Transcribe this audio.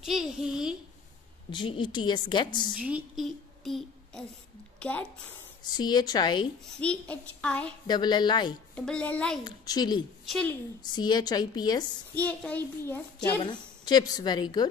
He. GETS gets. GETS gets. CHI. CHI. LLI. LLI. Chilli. Chilli. CHIPS. CHIPS. क्या बना? Chips. Very good.